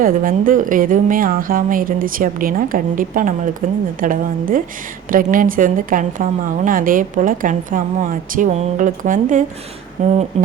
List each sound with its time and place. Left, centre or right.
0.0 s a woman's voice: right